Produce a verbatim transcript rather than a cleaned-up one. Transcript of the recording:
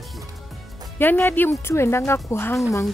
Yani hadi mtu endanga kuhang.